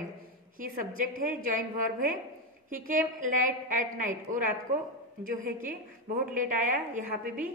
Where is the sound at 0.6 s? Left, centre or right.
Right.